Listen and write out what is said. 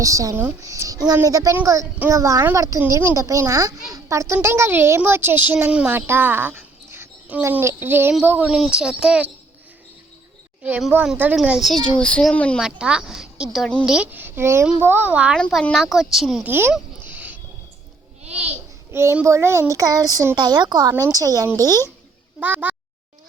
చేశాను. ఇంకా మీద పైన ఇంకా వాన పడుతుంది. మీద పైన పడుతుంటే ఇంకా రెయిన్బో వచ్చేసింది అనమాట. ఇంకా రెయిన్బో గురించి అయితే రెయిన్బో అందరం కలిసి చూస్తున్నాం అనమాట. ఇదండి రెయిన్బో వాన పన్నాక వచ్చింది. రెయిన్బోలో ఎన్ని కలర్స్ ఉంటాయో కామెంట్ చేయండి. బాయ్.